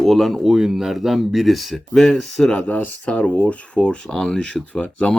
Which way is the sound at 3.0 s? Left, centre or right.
Left.